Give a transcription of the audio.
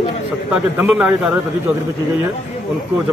सत्ता के दम्भ में आगे कार्रवाई प्रदीप चौधरी पर की गई है, उनको।